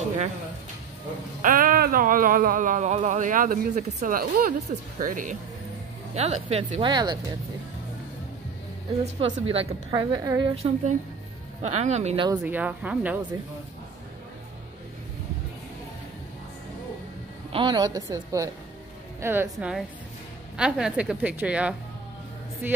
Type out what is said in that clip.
Here. La, la, la, la, la, la. Yeah, the music is so loud. Ooh, this is pretty. Y'all look fancy. Why y'all look fancy? Is this supposed to be like a private area or something? Well, I'm gonna be nosy, y'all. I'm nosy. I don't know what this is, but it looks nice. I'm gonna take a picture, y'all. See.